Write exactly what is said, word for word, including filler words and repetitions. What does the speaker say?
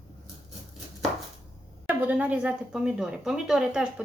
Я буду нарізати помідори. Помідори теж.